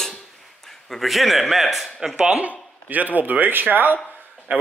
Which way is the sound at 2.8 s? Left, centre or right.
Right.